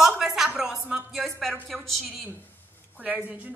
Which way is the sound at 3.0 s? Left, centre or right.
Centre.